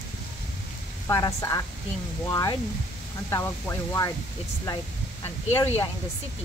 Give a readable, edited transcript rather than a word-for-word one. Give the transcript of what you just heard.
Para sa aking ward. Ang tawag po ay ward. It's like an area in the city.